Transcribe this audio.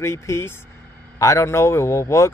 3 piece. I don't know if it will work.